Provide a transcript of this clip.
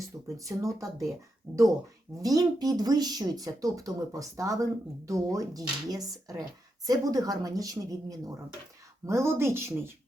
Ступень, це нота Д. До. Він підвищується, тобто ми поставимо до дієз ре. Це буде гармонічний від мінора. Мелодичний.